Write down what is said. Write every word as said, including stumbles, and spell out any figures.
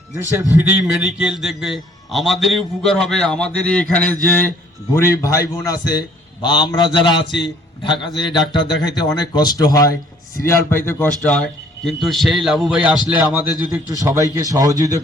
যে সে free medical দেখবে, আমাদেরই উপকার হবে। আমাদেরই এখানে যে গরিব ভাই বোন আছে বা আমরা যারা আছি, ঢাকা যেয়ে ডাক্তার দেখাইতে অনেক কষ্ট হয়, সিরিয়াল পাইতে কষ্ট হয়, কিন্তু সেই লাবু ভাই আসলে আমাদের যদি একটু সবাইকে সহযোগিতা।